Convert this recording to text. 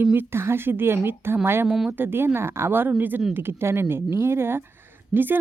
মিথ্যা হাসি দিয়ে, মিথ্যা মায়া মমতা দিয়ে না আবারও নিজের দিকে টেনে নেয়, নিয়ে নিজের।